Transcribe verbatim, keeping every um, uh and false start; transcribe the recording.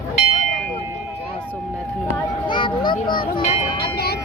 અને આ સોમનાથનું મંદિર.